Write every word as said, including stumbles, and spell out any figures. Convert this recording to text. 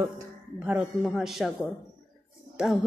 ভারত মহাসাগর। তাহলে।